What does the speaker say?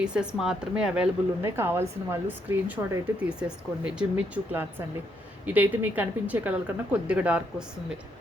Pieces మాత్రమే available ఉన్నాయి. కావాల్సిన వాళ్ళు స్క్రీన్ షాట్ అయితే తీసేసుకోండి. జిమ్మిచ్చు క్లాత్స్ అండి. ఇదైతే మీకు కనిపించే కలర్ కన్నా కొద్దిగా డార్క్ వస్తుంది.